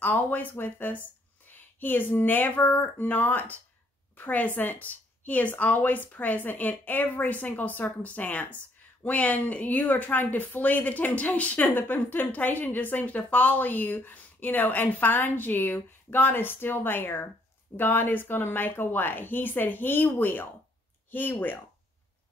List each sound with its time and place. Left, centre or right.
0.0 s speech: left